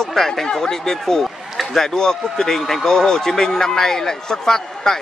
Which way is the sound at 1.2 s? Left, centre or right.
Centre.